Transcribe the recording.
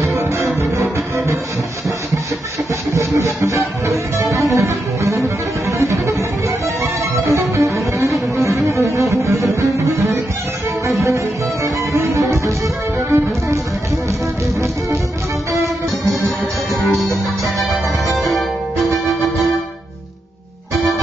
(no speech)